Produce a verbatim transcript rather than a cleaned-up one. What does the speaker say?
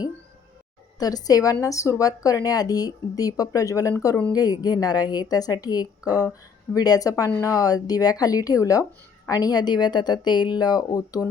तर सेवांना सुरुवात करण्याआधी दीपप्रज्वलन करून घे घेणार आहे. त्यासाठी एक विड्याचं पान दिव्याखाली ठेवलं आणि ह्या दिव्यात आता तेल ओतून.